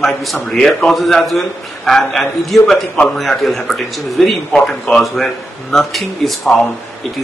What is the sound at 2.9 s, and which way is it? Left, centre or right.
Speech, centre.